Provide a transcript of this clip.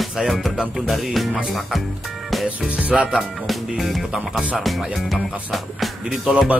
Saya tergantung dari masyarakat Sulawesi Selatan maupun di Kota Makassar, rakyat Kota Makassar. Jadi tolong.